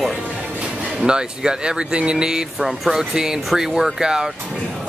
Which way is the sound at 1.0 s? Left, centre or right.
Centre.